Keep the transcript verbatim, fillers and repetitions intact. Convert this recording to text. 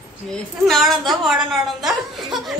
ନଣନ୍ଦ, ବଡ଼ ନଣନ୍ଦ।